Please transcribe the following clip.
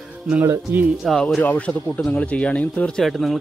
നിങ്ങൾ ഈ ഒരു ഔഷധക്കൂട്ട് നിങ്ങൾ ചെയ്യുകയാണെങ്കിൽ തീർച്ചയായിട്ടും നിങ്ങൾ